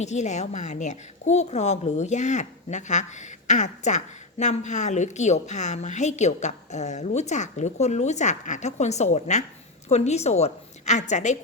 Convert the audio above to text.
ที่แล้วมาเนี่ยคู่ครองหรือญาตินะคะ อาจจะนำพาหรือเกี่ยวพามาให้เกี่ยวกับรู้จักหรือคนรู้จักถ้าคนโสดนะคนที่โสดอาจจะได้